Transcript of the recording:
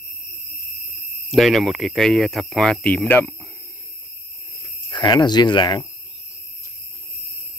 Đây là một cái cây thập hoa tím đậm, khá là duyên dáng.